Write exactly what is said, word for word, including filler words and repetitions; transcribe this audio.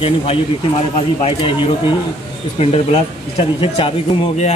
यानी भाइयों देखिए हमारे पास ये बाइक है हीरो की स्प्लेंडर प्लस। इसका देखिए चाबी गुम हो गया।